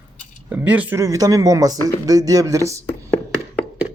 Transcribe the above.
Bir sürü vitamin bombası diyebiliriz.